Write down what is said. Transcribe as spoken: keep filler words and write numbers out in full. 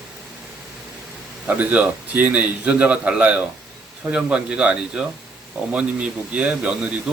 다르죠? 디엔에이 유전자가 달라요. 혈연 관계가 아니죠. 어머님이 보기에 며느리도.